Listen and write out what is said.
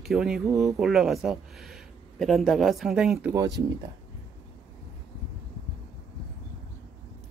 기온이 훅 올라가서 베란다가 상당히 뜨거워집니다.